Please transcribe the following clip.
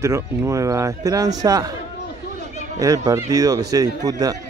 Nueva Esperanza, el partido que se disputa.